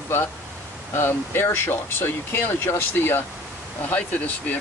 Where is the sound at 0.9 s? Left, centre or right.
Left.